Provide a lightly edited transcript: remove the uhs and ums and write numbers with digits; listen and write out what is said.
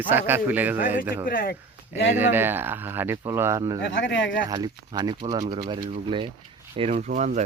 চাকা খুলে গেছে, এই দেখো। এই যে এটা হানি পোলোয়ান, হানি পোলোয়ান করে বাইরের বুকলে এরকম সমান জায়গা।